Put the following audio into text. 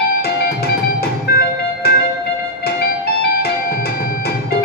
(no speech)